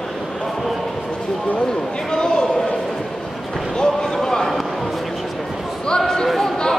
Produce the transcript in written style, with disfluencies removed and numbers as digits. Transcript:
Я говорил.